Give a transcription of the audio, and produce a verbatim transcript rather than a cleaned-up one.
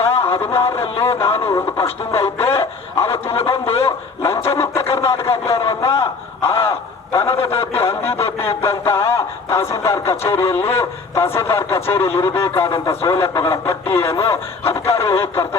ಹದಿನಾರರಲ್ಲಿ ನಾನು ಒಂದು ಪಕ್ಷದಿಂದ ಇದ್ದೆ. ಅವತ್ತಿಲ್ಲಿ ಬಂದು ಲಂಚ ಮುಕ್ತ ಕರ್ನಾಟಕ ಅಭಿಯಾನವನ್ನ ಆ ದನದ ದೊಡ್ಡಿ, ಹಂದಿ ದೊಡ್ಡಿ ಇದ್ದಂತಹ ತಹಸೀಲ್ದಾರ್ ಕಚೇರಿಯಲ್ಲಿ ತಹಸೀಲ್ದಾರ್ ಕಚೇರಿಯಲ್ಲಿ ಇರಬೇಕಾದಂತಹ ಸೌಲಭ್ಯಗಳ ಪಟ್ಟಿಯನ್ನು ಅಧಿಕಾರಿಗಳು ಹೇಗೆ ಕರ್ತವ್ಯ.